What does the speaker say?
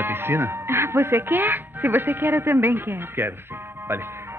Piscina? Ah, você quer? Se você quer, eu também quero. Quero sim. Olha,